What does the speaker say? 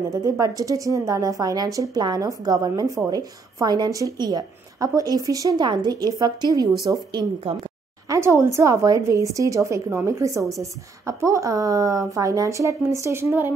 അതായത് ബഡ്ജറ്റ് വെച്ച് കഴിഞ്ഞാൽ എന്താണ്? Financial plan of government for a financial year. അപ്പോൾ efficient and effective use of income and also avoid wastage of economic resources. അപ്പോൾ financial administration എന്ന് പറയുമ്പോൾ